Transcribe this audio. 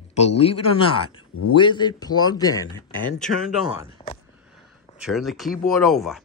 Believe it or not, with it plugged in and turned on, turn the keyboard over.